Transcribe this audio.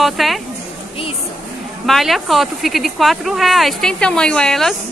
É? Isso. Malha cotton fica de R$ 4. Tem tamanho elas?